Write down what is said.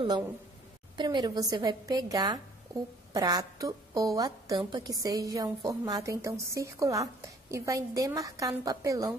Primeiro você vai pegar o prato ou a tampa, que seja um formato então circular, e vai demarcar no papelão.